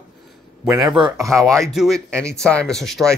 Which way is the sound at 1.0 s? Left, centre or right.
Centre.